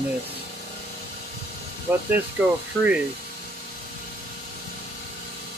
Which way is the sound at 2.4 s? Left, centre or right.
Centre.